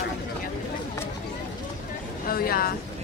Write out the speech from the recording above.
Oh yeah.